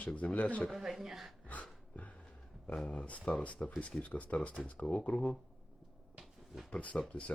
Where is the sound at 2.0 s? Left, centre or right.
Left.